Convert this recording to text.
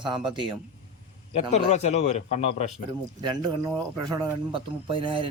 സാമ്പത്തികം. എത്ര രൂപ ചെലവ് വരും കണ്ണ് ഓപ്പറേഷൻ? ഒരു രണ്ട് കണ്ണ് ഓപ്പറേഷൻ 10-30,000.